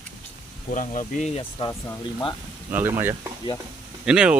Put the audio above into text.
Kurang lebih ya sekitar 4:30. 4:30 ya? Iya. Ini.